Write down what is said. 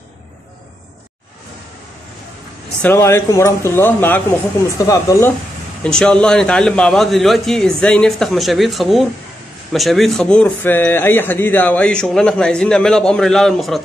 السلام عليكم ورحمة الله، معاكم أخوكم مصطفى عبد الله. ان شاء الله هنتعلم مع بعض دلوقتي إزاي نفتح مشابيت خابور في اي حديده أو اي شغلانة إحنا عايزين نعملها بأمر الله على المخرطه.